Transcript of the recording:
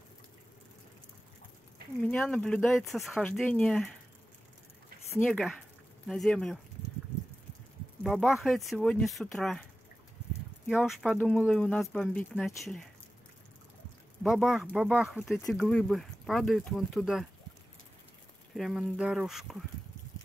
У меня наблюдается схождение снега на землю. Бабахает сегодня с утра. Я уж подумала, и у нас бомбить начали. Бабах, бабах, вот эти глыбы падают вон туда, прямо на дорожку.